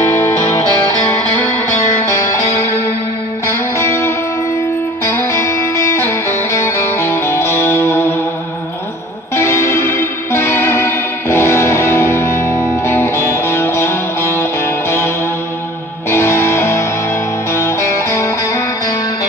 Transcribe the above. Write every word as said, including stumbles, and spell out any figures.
(no speech)